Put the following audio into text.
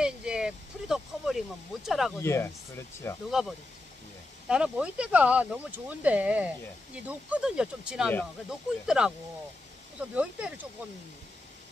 이제 풀이 더 커버리면 못 자라거든. 예, 그렇죠. 녹아버리지. 예. 나는 머위대가 너무 좋은데 예. 이제 녹거든요. 좀 지나면. 예. 녹고 있더라고. 그래서 머위대를 조금.